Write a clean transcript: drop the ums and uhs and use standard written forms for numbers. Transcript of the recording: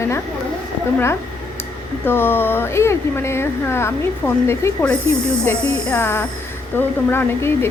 না তোমরা। তো এই আর কি, মানে আমি ফোন দেখেই করেছি, ইউটিউব দেখেই। তো তোমরা অনেকেই।